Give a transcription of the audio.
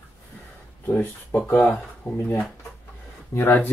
То есть пока у меня не родился.